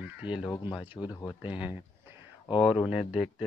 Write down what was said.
लोग मौजूद होते हैं और उन्हें देखते।